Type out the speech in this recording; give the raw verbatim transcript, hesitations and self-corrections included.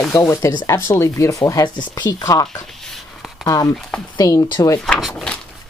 Go with it. It's absolutely beautiful. It has this peacock um, theme to it.